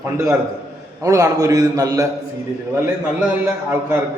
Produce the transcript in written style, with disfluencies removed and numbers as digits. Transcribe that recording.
പണ്ട് കാലത്ത് നമ്മൾ കാണുമ്പോൾ ഒരു നല്ല സീരിയലുകൾ അല്ലെങ്കിൽ നല്ല നല്ല ആൾക്കാർക്ക്.